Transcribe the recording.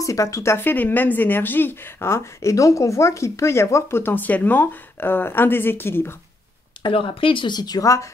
C'est pas tout à fait les mêmes énergies, hein. Et donc on voit qu'il peut y avoir potentiellement un déséquilibre. Alors après, il se situera